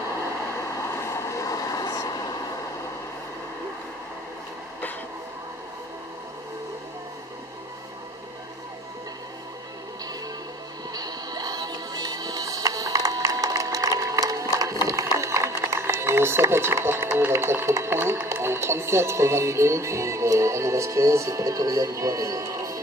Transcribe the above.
Un sympathique parcours à 4 points en 34-22 pour Anna Vasquez et Pretoria Dubois gagnant.